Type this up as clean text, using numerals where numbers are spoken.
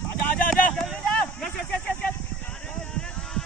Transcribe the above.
आजा आजा आजा। Yes yes yes yes.